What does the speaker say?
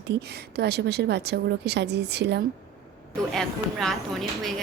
তো আশেপাশের বাচ্চাগুলোকে সাজিয়েছিলাম। তো এখন রাত অনেক হয়ে গেছে।